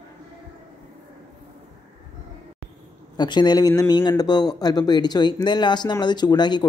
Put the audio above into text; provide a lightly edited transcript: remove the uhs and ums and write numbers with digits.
പക്ഷേ എന്തായാലും ഇന്ന് മീൻ കണ്ടപ്പോൾ അല്പം പേടിച്ചു പോയി. എന്തായാലും ലാസ്റ്റ് നമ്മളത് ചൂടാക്കി.